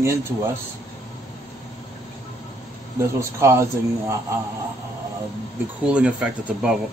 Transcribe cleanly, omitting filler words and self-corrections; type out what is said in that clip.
Into us. That's what's causing the cooling effect that's above.